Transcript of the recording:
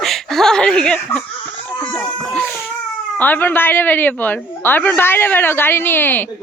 অর্পণ বাইরে বেরিয়ে পড়, অর্পণ বাইরে বেরো গাড়ি নিয়ে।